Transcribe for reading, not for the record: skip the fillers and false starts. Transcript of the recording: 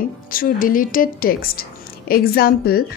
Through deleted text. Example,